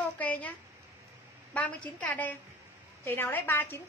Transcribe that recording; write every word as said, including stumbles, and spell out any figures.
Ok nhá. ba mươi chín k đen. Chị nào lấy ba mươi chín.